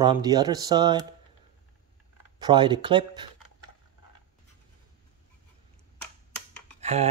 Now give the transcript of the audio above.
From the other side, pry the clip.